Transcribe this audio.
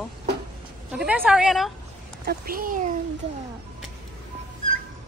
Look at this, Ariana. A panda.